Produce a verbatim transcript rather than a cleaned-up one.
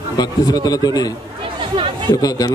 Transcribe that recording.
భక్తి శ్రద్ధలతోనే యొక్క గణ.